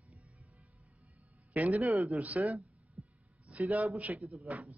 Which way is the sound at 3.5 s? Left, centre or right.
Right.